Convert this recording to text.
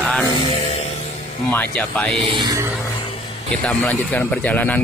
Majapahit. Kita melanjutkan perjalanan.